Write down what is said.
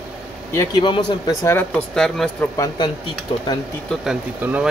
Y aquí vamos a empezar a tostar nuestro pan tantito, tantito, tantito. No.